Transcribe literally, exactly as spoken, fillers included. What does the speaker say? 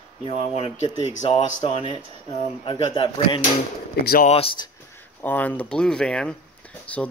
You know, I want to get the exhaust on it. Um, I've got that brand new exhaust on the blue van. So.